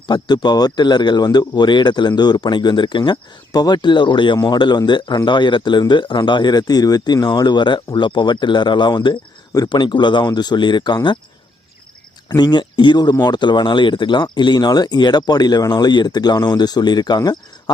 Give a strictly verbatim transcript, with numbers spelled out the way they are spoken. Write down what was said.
பத்து பவர் டில்லர்கள் வந்து ஒரே இடத்துலேருந்து விற்பனைக்கு வந்திருக்குங்க. பவர் டில்லருடைய மாடல் வந்து ரெண்டாயிரத்துலேருந்து ரெண்டாயிரத்தி இருபத்தி நாலு வரை உள்ள பவர் டில்லரெல்லாம் வந்து விற்பனைக்குள்ளதாக வந்து சொல்லியிருக்காங்க. நீங்கள் ஈரோடு மாவட்டத்தில் வேணாலும் எடுத்துக்கலாம், இல்லைனாலும் எடப்பாடியில் வேணாலும் எடுத்துக்கலாம்னு வந்து சொல்லியிருக்காங்க.